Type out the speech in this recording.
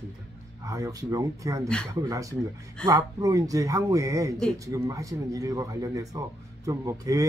아, 역시 명쾌한 대답을 하십니다. 그럼 앞으로 이제 향후에 이제 네. 지금 하시는 일과 관련해서 좀 뭐 계획.